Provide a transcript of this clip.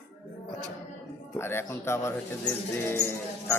আচ্ছা। আর এখন তো আবার হচ্ছে যে যে।